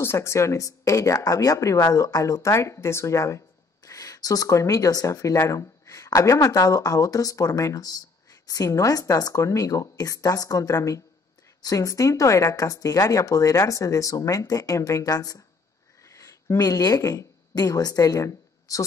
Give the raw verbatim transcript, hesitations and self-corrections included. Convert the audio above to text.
Sus acciones, ella había privado a Lothaire de su llave. Sus colmillos se afilaron. Había matado a otros por menos. Si no estás conmigo, estás contra mí. Su instinto era castigar y apoderarse de su mente en venganza. Mi liegue, dijo Stelian. Sus